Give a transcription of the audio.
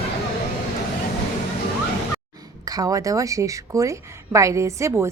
খাওয়া দাওয়া শেষ করে বাইরে এসে বসে।